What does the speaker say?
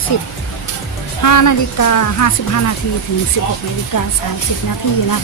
15 นาฬิกา55 นาทีถึง 16 นาฬิกา30 นาทีนะคะ